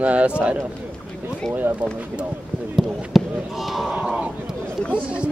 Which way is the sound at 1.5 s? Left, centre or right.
Right.